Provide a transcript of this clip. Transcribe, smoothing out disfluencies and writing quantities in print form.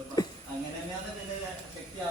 അങ്ങനെ തന്നെയാണ് ഇതിന്റെ ശക്തി.